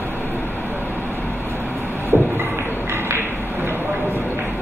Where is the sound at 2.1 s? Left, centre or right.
Right.